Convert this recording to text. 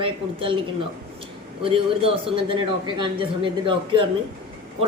കൊടുത്താൽ നിൽക്കുന്നുണ്ടാവും. ഒരു ദിവസം ഇങ്ങനെ തന്നെ ഡോക്ടറെ കാണിച്ച സമയത്ത് ഡോക്ടർ പറഞ്ഞ്.